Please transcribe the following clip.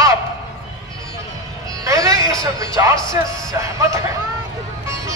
आप मेरे इस विचार से सहमत हैं?